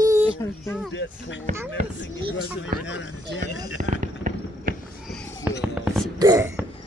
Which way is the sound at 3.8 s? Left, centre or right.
Right.